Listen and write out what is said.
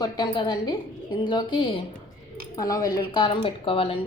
కొట్టాం కదండి, ఇందులోకి మనం వెల్లుల్లి కారం పెట్టుకోవాలండి.